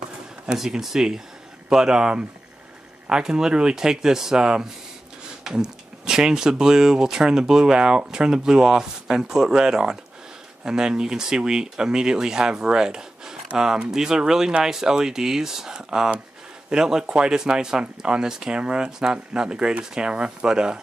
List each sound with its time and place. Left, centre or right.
0.5 s speech: centre